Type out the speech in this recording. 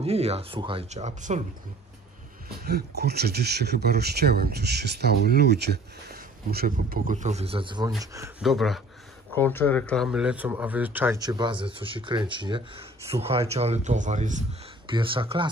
Nie ja, słuchajcie, absolutnie. Kurczę, gdzieś się chyba rozcięłem, coś się stało, ludzie. Muszę po pogotowie zadzwonić. Dobra, kończę, reklamy lecą, a wy czajcie bazę, co się kręci, nie? Słuchajcie, ale towar jest pierwsza klasa.